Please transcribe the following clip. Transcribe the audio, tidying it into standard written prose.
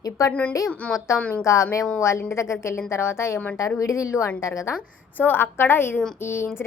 ఇప్పటి నుండి మొత్తం ఇంకా మేము వాళ్ళ ఇంటి దగ్గరికి వెళ్ళిన తర్వాత ఏమంటారు, విడిదిల్లు అంటారు కదా. సో అక్కడ ఇది ఈ ఇన్సిడెంట్.